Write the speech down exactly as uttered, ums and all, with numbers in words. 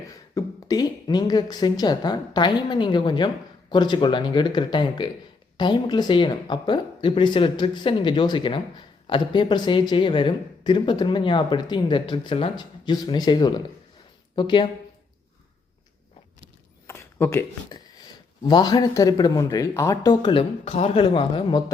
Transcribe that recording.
இப்படி நீங்கள் செஞ்சால் தான் டைமை நீங்கள் கொஞ்சம் குறைச்சிக்கொள்ளலாம். நீங்கள் எடுக்கிற டைமுக்கு டைமுக்குள்ளே செய்யணும். அப்போ இப்படி சில ட்ரிக்ஸை நீங்கள் யோசிக்கணும். அது பேப்பர் செய்ய செய்ய வரும். திரும்ப திரும்ப ஞாபகப்படுத்தி இந்த ட்ரிக்ஸ் எல்லாம் யூஸ் பண்ணி செய்து கொள்ளுங்க. ஓகே ஓகே வாகன தரிப்பிடம் ஒன்றில் ஆட்டோக்களும் கார்களுமாக மொத்தம்.